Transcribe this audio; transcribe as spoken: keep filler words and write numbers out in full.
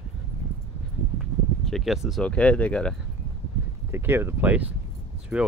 Which I guess is okay. They gotta take care of the place. It's real.